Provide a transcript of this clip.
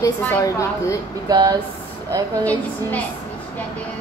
This is already good because ecology.